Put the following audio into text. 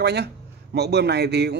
Các bác nhé. Mẫu bơm này thì cũng